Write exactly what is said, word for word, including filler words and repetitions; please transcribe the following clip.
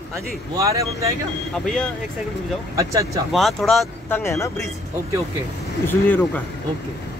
हाँ जी। वो आ रहे हैं, अब हम जाएंगे। हाँ भैया, एक सेकंड रुक जाओ। अच्छा अच्छा। वहाँ थोड़ा तंग है ना bridge. Okay okay. इसलिए रोका। ओके।